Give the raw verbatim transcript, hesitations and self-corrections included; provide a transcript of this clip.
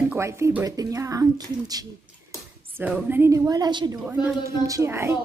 Ko ay favorite din niya ang kimchi. So, naniniwala siya doon ng kimchi ay